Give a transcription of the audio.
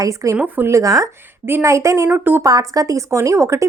Ice cream ఫుల్గా. దీన్ని అయితే నేను 2 పార్ట్స్గా తీసుకొని ఒకటి